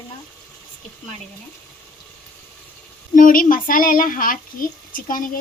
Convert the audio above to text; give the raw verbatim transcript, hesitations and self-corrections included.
Skip ಮಾಡಿದ್ದೀನಿ ನೋಡಿ. ಮಸಾಲೆ ಎಲ್ಲ ಹಾಕಿ ಚಿಕನಿಗೆ.